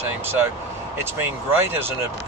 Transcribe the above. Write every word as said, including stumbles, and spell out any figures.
Team. So it's been great as an